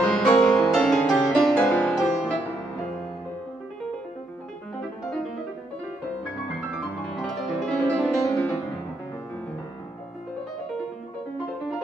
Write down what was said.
(no speech)